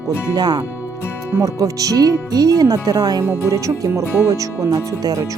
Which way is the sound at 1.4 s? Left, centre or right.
Right.